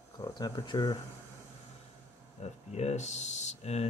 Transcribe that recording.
Color temperature, FPS, and